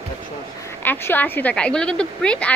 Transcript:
180 টাকা। এগুলো কিন্তু প্রিন্ট। আর